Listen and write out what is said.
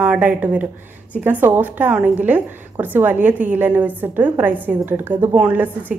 ഹാർഡായിട്ട് വരും. Chicken soft ആവണമെങ്കിൽ കുറച്ച് വലിയ തീയിൽ തന്നെ വെച്ചിട്ട് ഫ്രൈ ചെയ്തിട്ടെടുക്കുക. ഇത് ബോൺലെസ്.